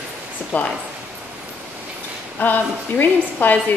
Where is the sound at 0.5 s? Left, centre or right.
Left.